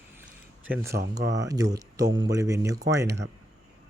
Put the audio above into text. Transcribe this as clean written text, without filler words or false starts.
เส้น 2 ก็อยู่ตรงบริเวณนิ้วก้อยนะครับ